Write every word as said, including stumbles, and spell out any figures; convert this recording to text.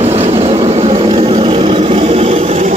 (no speech)